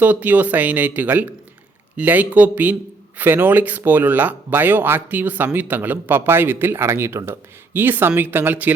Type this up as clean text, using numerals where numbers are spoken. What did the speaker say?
ഐസോത്തിയോസൈനേറ്റുകൾ, lycopene, ഫെനോളിക്സ് പോലുള്ള bio active സംയുക്തങ്ങളും പപ്പായ വിത്തിൽ അടങ്ങിയിട്ടുണ്ട്. ഈ സംയുക്തങ്ങൾ ചില